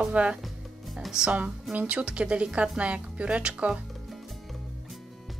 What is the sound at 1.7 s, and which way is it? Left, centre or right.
Speech, right.